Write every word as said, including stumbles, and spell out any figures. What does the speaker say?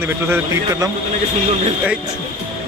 Metro থেকে ticket কাটলাম। সুন্দর। এই।